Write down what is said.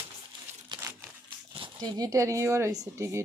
টিকিটের ইয়েও রয়েছে, টিকিট।